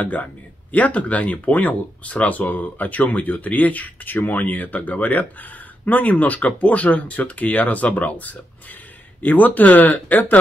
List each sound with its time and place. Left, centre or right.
0.0 s speech: left